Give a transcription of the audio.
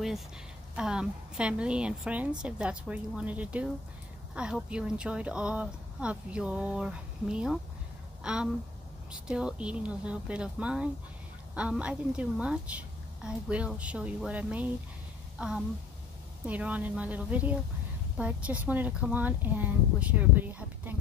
With family and friends, if that's where you wanted to do. I hope you enjoyed all of your meal. I'm still eating a little bit of mine. I didn't do much. I will show you what I made later on in my little video, but just wanted to come on and wish everybody a happy Thanksgiving.